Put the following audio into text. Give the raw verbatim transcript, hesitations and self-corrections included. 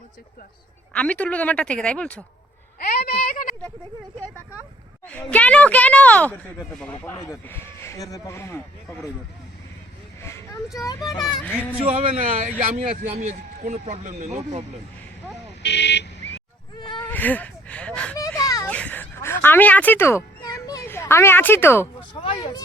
আমি তুলবো তোমারটা থেকে, তাই বলছো? কেন কেন? কিচ্ছু হবে না, এই আমি আছি, আমি আছি, কোনো প্রবলেম নেই, নো প্রবলেম। আমি আছি তো, আমি আছি তো।